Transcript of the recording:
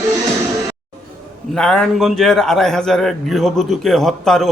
নারায়ণগঞ্জের ২৫০০ গৃহবধূকে হত্যার।